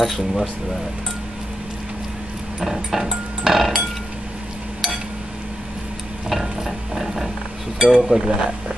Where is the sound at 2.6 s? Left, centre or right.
Centre.